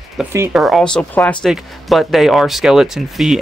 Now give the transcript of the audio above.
The feet are also plastic, but they are skeleton feet.